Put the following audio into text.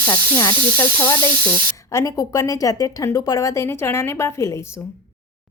7થી 8 whistle થવા દઈશું અને કુકરને જાતે ઠંડુ પડવા દઈને ચણાને બાફી લઈશું.